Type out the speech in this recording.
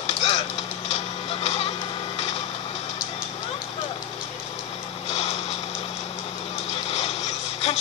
Kann.